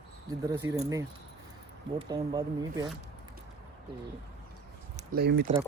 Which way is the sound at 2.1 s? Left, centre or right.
Centre.